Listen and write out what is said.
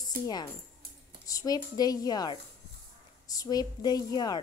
Siang. Sweep the yard. Sweep the yard.